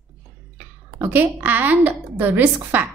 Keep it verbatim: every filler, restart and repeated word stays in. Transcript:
Okay, and the risk factor.